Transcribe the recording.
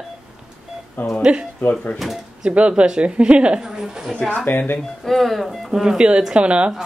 Oh, it's blood pressure. It's your blood pressure. Yeah. It's expanding. You can feel it's coming off.